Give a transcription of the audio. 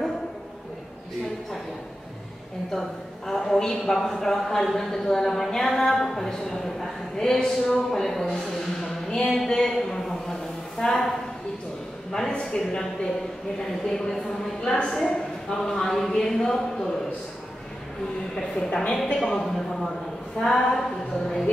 Eso está claro. Entonces, hoy vamos a trabajar durante toda la mañana, pues cuáles son las ventajas de eso, cuáles pueden ser los inconvenientes, cómo nos vamos a organizar y todo, ¿vale? Así que mientras el tiempo que estamos en clase, vamos a ir viendo todo eso. Y perfectamente cómo nos vamos a organizar y toda la idea.